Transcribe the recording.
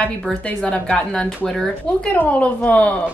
Happy birthdays that I've gotten on Twitter. Look at all of them.